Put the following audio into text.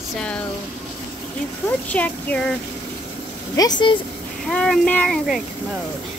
So you could check your, this is parametric mode.